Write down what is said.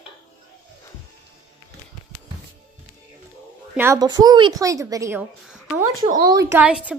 Now, before we play the video, I want you all guys to